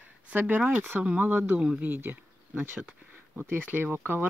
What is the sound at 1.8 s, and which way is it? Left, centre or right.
Speech, right.